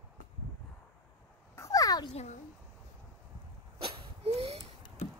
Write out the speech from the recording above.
Cloudian.